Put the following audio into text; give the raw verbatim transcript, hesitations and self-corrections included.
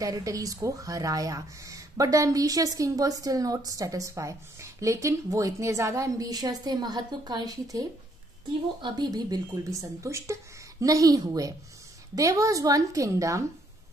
Territories को हराया। But the ambitious king was still not satisfied. लेकिन वो इतने ज्यादा एम्बिशियस थे, महत्वाकांक्षी थे कि वो अभी भी बिल्कुल भी संतुष्ट नहीं हुए। There was one kingdom.